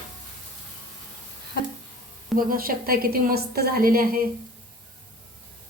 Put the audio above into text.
बघू शकता किती मस्त झालेले आहे.